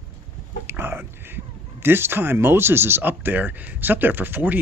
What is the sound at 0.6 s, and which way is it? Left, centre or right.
Speech, right.